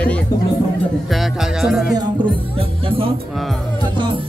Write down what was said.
ទុកលើព្រំចិត្ត ចាចា សូមប្រទានអង្គគ្រូចាន់ថចាន់ថ។